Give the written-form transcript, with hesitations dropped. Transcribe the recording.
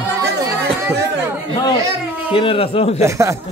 No, tiene razón.